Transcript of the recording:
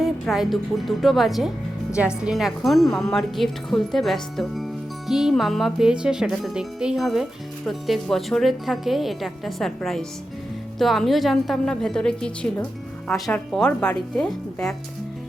প্রায় দুপুর 2টো বাজে। জ্যাসলিন এখন মাম্মার গিফট খুলতে ব্যস্ত। কি মাম্মা পেয়েছে সেটা তো দেখতেই হবে, প্রত্যেক বছরের থাকে এটা একটা সারপ্রাইজ। তো আমিও জানতাম না ভেতরে কি ছিল। আসার পর বাড়িতে ব্যাগ।